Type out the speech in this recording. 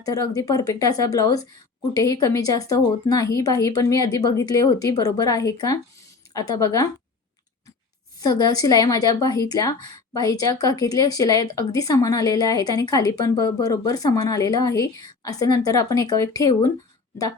तर अगदी परफेक्ट असा ब्लाऊज कुठेही कमी जास्त होत नाही. बाही पण मी आधी बघितली होती, बरोबर आहे का? आता बघा, सगळ्या शिलाई माझ्या बाहीच्या काखेतल्या शिलाई अगदी समान आलेल्या आहेत आणि खाली पण बरोबर समान आलेलं आहे. असं नंतर आपण एका एक ठेवून दाब.